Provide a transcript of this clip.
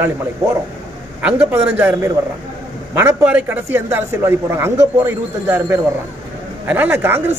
மலை போகிறோம், அங்கே 15,000 பேர் வர்றாங்க. மணப்பாறை கடைசி எந்த அரசியல்வாதி போகிறாங்க, அங்கே போகிற 25,000 பேர் வர்றாங்க. அதனால நான் காங்கிரஸ்.